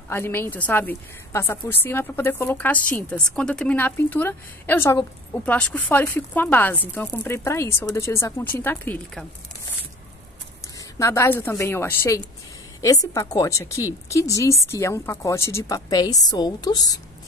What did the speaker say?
Alimento, sabe? Passar por cima pra poder colocar as tintas. Quando eu terminar a pintura, eu jogo o plástico fora e fico com a base. Então, eu comprei pra isso, eu vou utilizar com tinta acrílica. Na Daiso também eu achei esse pacote aqui, que diz que é um pacote de papéis soltos.